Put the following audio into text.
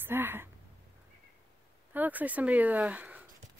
That? That looks like somebody.